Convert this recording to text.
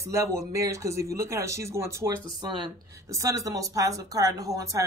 Level of marriage, because if you look at her, she's going towards the sun. The sun is the most positive card in the whole entire